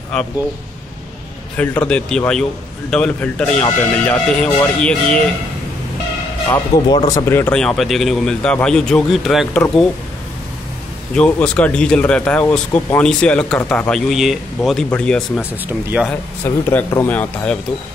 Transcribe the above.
आपको फिल्टर देती है भाइयों, डबल फिल्टर यहाँ पे मिल जाते हैं। और एक ये आपको वाटर सेपरेटर यहाँ पे देखने को मिलता है भाइयों, जो कि ट्रैक्टर को जो उसका डीजल रहता है उसको पानी से अलग करता है भाइयों। ये बहुत ही बढ़िया इसमें सिस्टम दिया है, सभी ट्रैक्टरों में आता है अब तो।